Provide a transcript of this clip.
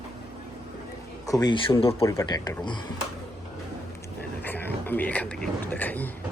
খুবই সুন্দর পরিপাটি একটা রুম। আমি এখান থেকে একটু দেখাই।